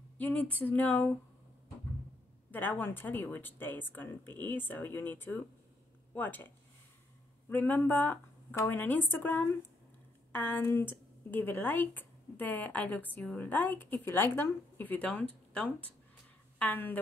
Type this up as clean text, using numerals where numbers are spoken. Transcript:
You need to know that I won't tell you which day it's going to be, so you need to watch it. Remember, going on Instagram and give a like the iLooks you like, if you like them. If you don't, don't. And the